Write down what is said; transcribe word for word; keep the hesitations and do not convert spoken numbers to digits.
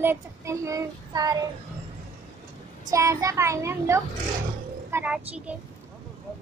देख सकते हैं सारे चैज़ा आए हुए हम लोग कराची के।